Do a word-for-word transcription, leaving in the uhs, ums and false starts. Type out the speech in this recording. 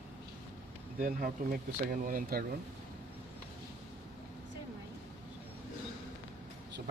Then how to make the second one and third one? Same way. So.